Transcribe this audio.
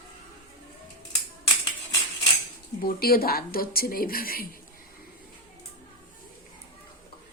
বটিও দাঁত ধরছে না এইভাবে।